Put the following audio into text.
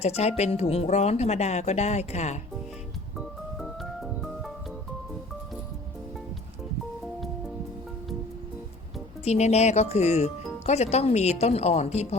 จะใช้เป็นถุงร้อนธรรมดาก็ได้ค่ะ ที่แน่ๆก็คือก็จะต้องมีต้นอ่อนที่เพ